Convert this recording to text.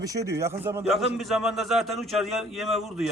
Bir şey diyor. Yakın zamanda Yakın bir zamanda zaten uçar yeme vurdu.